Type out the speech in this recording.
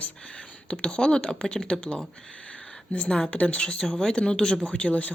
Тобто холод, а потім тепло. Не знаю, подивимося, що з цього вийде. Ну, дуже би хотілося.